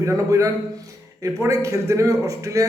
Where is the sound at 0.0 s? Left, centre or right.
Right.